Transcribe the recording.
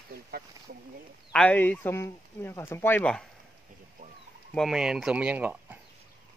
ไอ้ส้มอิหยังก่อ ส้มป่อยบ่ บ่แม่น ส้มอิหยังก่อ